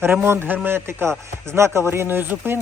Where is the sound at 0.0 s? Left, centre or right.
Centre.